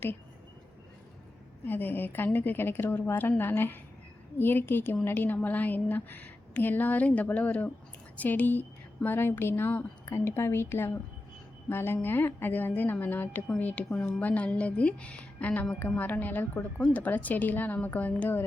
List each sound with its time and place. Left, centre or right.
1.6 s a woman's voice: left